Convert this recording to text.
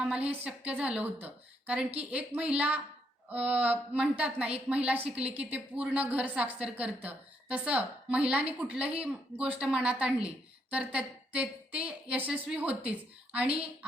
आम्हाला हे शक्य झालं होतं. कारण की एक महिला, म्हणतात ना, एक महिला शिकली की ते पूर्ण घर साक्षर करतं, तसं महिलांनी कुठलंही गोष्ट मनात आणली तर ते यशस्वी होतीच. आणि.